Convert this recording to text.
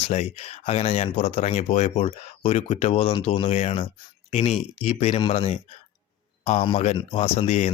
മനസ്സിലായി. അങ്ങനെ ഞാൻ പുറത്തിറങ്ങിപ്പോയപ്പോൾ ഒരു കുറ്റബോധം തോന്നുകയാണ്. ഇനി ഈ പേരും പറഞ്ഞ് ആ മകൻ വാസന്തിയെ.